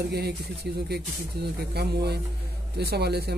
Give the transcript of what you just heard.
गए हैं किसी चीज़ों के कम हुए हैं। तो इस हवाले से।